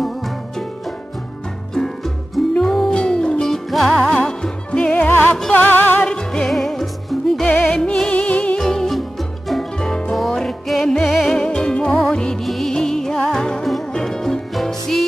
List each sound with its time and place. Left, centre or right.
1.7 s music: centre; by 6.0 s left
6.0 s music: centre
7.4 s music: left
7.7 s music: centre
8.5 s music: centre